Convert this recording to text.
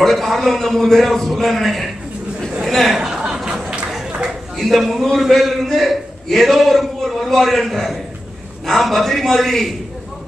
கார்ல வந்த 3 பேரை அவர் சொல்ல நினைக்கிறேன். என்ன, இந்த 300 பேர்ல இருந்து ஏதோ ஒரு மூவர் வருவார்கள் என்றார். நான் பத்ரி மாதிரி.